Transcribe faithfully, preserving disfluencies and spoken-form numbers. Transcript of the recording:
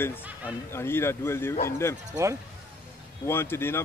And, and he that dwell there in them. What? Wanted in.